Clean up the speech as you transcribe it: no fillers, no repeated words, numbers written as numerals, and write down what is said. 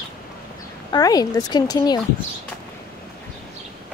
Alright, let's continue.